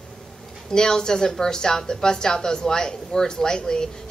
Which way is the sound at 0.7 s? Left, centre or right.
Left.